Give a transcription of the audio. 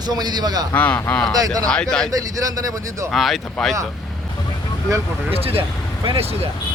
ಬಂದಿದ್ದು ಇವಾಗ. ಹಾಂ ಹಾಂ ಅರ್ಥ ಆಯ್ತಾ? ನಾನು ಆ ಕಡೆಯಿಂದ ಆಯ್ತು ಆಯ್ತು. ಇಲ್ಲಿ ಇದೀರ ಅಂತಾನೆ ಬಂದಿದ್ದು. ಹಾಂ, ಆಯ್ತಪ್ಪ, ಆಯ್ತು. ಎಷ್ಟಿದೆ ಫೈನ್? ಎಷ್ಟಿದೆ?